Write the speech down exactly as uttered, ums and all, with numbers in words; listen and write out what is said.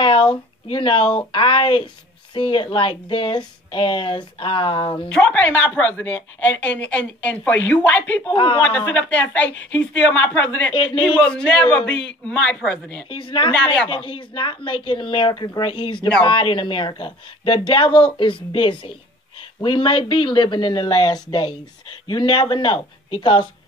Well, you know, I see it like this as um, Trump ain't my president. And and and, and for you white people who uh, want to sit up there and say he's still my president, he will to, never be my president. He's not, making, not ever. He's not making America great. He's dividing no. America. The devil is busy. We may be living in the last days. You never know, because